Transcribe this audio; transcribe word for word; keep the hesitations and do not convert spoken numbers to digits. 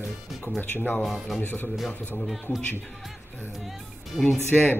Come accennava l'amministratore delegato Sandro Mencucci, eh, un insieme.